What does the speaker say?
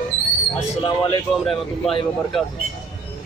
अस्सलाम वालेकुम रहमतुल्लाहि व बरकातुहू।